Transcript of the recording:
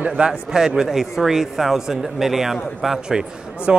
That's paired with a 3000 milliamp battery. So